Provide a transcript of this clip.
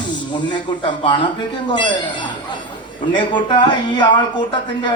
ഉണ്ണിക്കുട്ടൻ പണപ്പിക്കും കൊറേ. ഉണ്ണിക്കുട്ട, ഈ ആൾക്കൂട്ടത്തിന്റെ